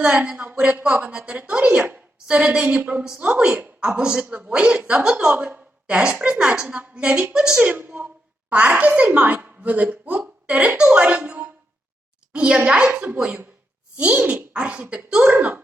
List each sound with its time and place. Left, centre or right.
0.0 s a woman's voice: centre